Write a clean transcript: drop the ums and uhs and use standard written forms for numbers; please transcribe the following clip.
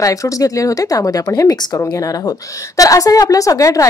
Dry fruits घेतलेले होते त्यामध्ये आपण हे मिक्स करून घेणार आहोत. तर असं हे आपल्या सगळ्या ड्राय